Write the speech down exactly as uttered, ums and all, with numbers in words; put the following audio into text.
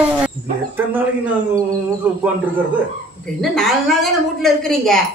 எத்தனை நாளைக்கு நாங்கள் வீட்டில் உட்காந்துருக்கிறது? இப்ப இன்னும் நாலு நாள் தானே வீட்டுல இருக்கிறீங்க.